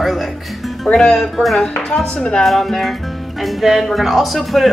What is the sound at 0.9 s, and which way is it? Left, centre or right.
Speech, centre.